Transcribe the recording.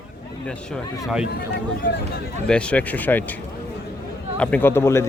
150, 160। 150, 160। আপনি কত বলে?